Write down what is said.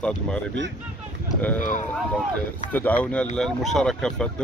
المغربي. Donc استدعونا المشاركة في.